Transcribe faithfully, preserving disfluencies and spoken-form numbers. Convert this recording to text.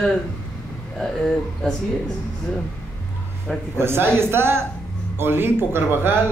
Eh, así es. O sea, prácticamente. Pues ahí está Olimpo Carvajal.